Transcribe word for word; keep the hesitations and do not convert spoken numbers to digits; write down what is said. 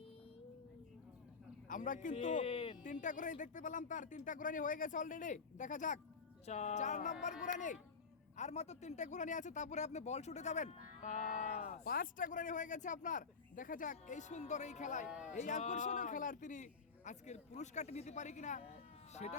আমরা কিন্তু তিন। তিনটা ঘুরানি দেখতে পেলাম, তার তিনটা ঘুরানি হয়ে গেছে অলরেডি। দেখা যাক, চার নম্বর ঘুরানি, আর মাত্র তিনটা ঘুরানি আছে, তারপরে আপনি বল শুটে যাবেন। পাঁচ। পাঁচটা ঘুরানি হয়ে গেছে আপনার। দেখা যাক এই সুন্দর এই খেলায়, এই আকর্ষণীয় খেলার তিনি আজকের পুরস্কারটি নিতে পারে কিনা সেটা।